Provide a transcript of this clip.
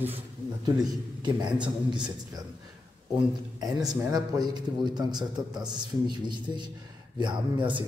Natürlich gemeinsam umgesetzt werden. Und eines meiner Projekte, wo ich dann gesagt habe, das ist für mich wichtig, wir haben ja